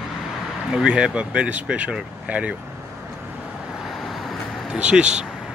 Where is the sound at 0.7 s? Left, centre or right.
Centre.